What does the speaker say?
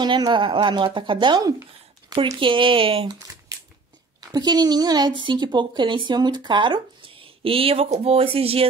Né, lá no Atacadão, porque pequenininho, né, de 5 e pouco, porque lá em cima é muito caro. E eu vou esses dias.